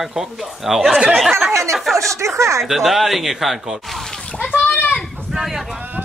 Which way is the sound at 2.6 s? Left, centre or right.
Centre.